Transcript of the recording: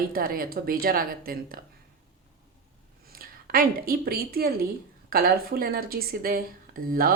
ಬೈತಾರೆ ಅಥವಾ ಬೇಜಾರಾಗತ್ತೆ ಅಂತ. ಆ್ಯಂಡ್ ಈ ಪ್ರೀತಿಯಲ್ಲಿ ಕಲರ್ಫುಲ್ ಎನರ್ಜೀಸ್ ಇದೆ, ಲವ್.